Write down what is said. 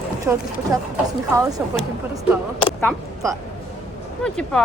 Чого ти спочатку посміхалася, а потім перестала? Там? Так. Ну, типа.